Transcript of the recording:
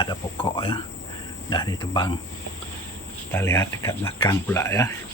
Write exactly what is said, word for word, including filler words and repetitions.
Ada pokok ya, dah ditebang. Kita lihat dekat belakang pula ya.